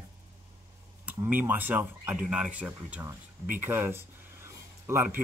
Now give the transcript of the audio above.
Me, myself, I do not accept returns because a lot of people